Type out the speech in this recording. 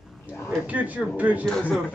Yeah, get your bitch ass up.